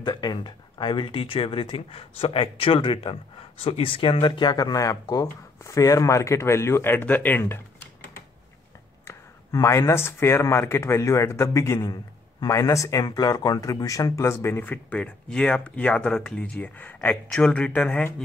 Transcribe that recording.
The end I will teach you everything. So actual return, so इसके अंदर क्या करना है आपको, fair market value at the end minus fair market value at the beginning minus employer contribution plus benefit paid. ये आप याद रख लीजिए। एक्चुअल रिटर्न है।